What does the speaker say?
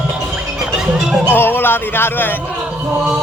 โอ้โหโบราณสีหน้าด้วย ขอ